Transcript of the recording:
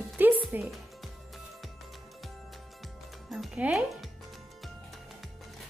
This way. Okay.